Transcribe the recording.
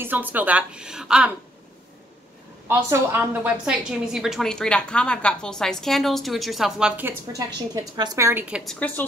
Please don't spill that. Also on the website, jamiezebra23.com, I've got full-size candles, do-it-yourself love kits, protection kits, prosperity kits, crystal